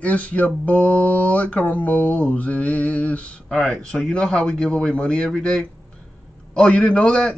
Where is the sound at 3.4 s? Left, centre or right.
Centre.